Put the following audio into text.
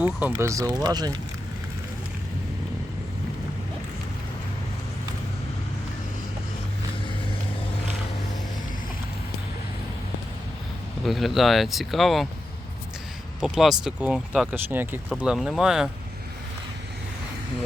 Сухо, без зауважень. Виглядає цікаво. По пластику також ніяких проблем немає.